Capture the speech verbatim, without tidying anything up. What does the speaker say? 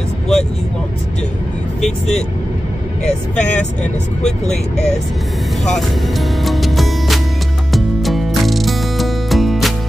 Is what you want to do. You fix it as fast and as quickly as possible.